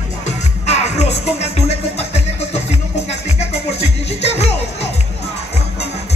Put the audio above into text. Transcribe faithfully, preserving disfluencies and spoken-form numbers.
Arroz con gandules, con pasteles, con tocino, con gandinga, con morcilla y chicharrón.